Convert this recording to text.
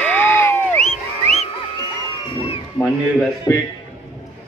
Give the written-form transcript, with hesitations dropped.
माननीय व्यासपीठ.